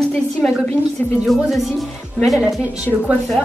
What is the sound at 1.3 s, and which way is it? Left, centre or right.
Speech, centre.